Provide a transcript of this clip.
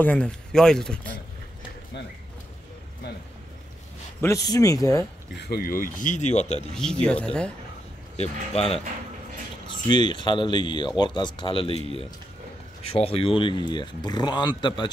Olganda yoyilib turibdi. Mana. Mana. Bular suzmaydi. Yo'q, yo'q, yeydi yotadi, yeydi yotadi. Mana suyagi qalinligiga, orqasi qalinligiga, shoxi yo'qligiga bironta.